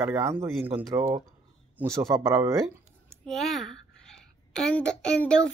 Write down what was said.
Cargando y encontró un sofá para bebé. Yeah. And the